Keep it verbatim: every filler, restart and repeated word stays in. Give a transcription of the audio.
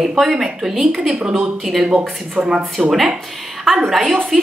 Poi vi metto il link dei prodotti nel box informazione. Allora, io ho